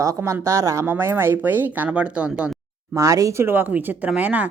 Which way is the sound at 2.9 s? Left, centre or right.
Right.